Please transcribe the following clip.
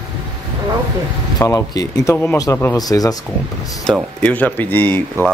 Falar o quê? Falar o quê? Então vou mostrar pra vocês as compras. Então, eu já pedi lá.